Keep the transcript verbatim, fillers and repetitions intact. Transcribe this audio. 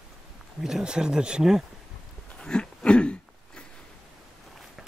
Witam serdecznie.